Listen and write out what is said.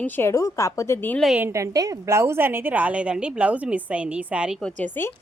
Shade. కాకపోతే దీనిలో ఏంటంటే బ్లౌజ్ అనేది రాలేదండి, బ్లౌజ్ మిస్ అయింది ఈ శారీకి వచ్చేసి.